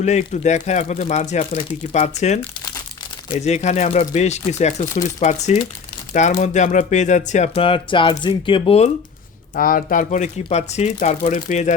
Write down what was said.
খুলে একটু দেখায় আপনাদের মাঝে আপনারা কি কি পাচ্ছেন। এই যে এখানে আমরা বেশ কিছু অ্যাক্সেসরিজ পাচ্ছি, তার মধ্যে আমরা পেয়ে যাচ্ছি আপনার চার্জিং কেবল, আর তারপরে কি পাচ্ছি, তারপরে পেয়ে।